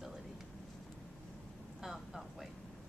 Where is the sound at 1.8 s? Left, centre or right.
Centre.